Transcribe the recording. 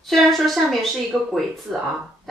虽然说下面是一个鬼字啊。